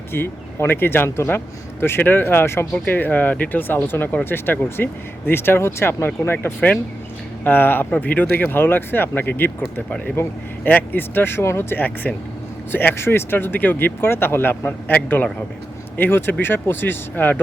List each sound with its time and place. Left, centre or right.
0.1 s speech: left
10.6 s speech: left